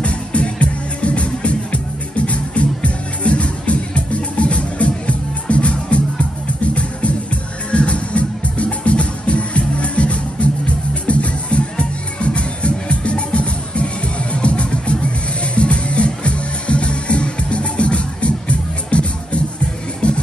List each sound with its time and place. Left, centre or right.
0.0 s music: left